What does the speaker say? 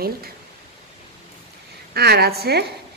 Milk. আর আছে।